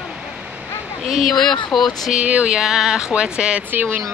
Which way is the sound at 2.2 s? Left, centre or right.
Right.